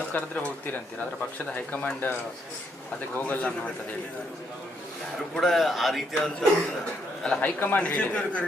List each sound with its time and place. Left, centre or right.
0.1 s speech: left
3.2 s speech: left
5.3 s a man's voice: centre
7.4 s speech: left